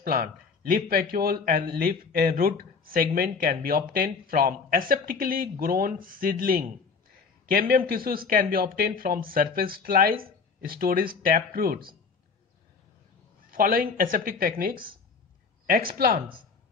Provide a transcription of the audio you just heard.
Plant. Leaf petiole and leaf root segment can be obtained from aseptically grown seedling. Cambium tissues can be obtained from surface slice, storage tap roots. Following aseptic techniques, explants.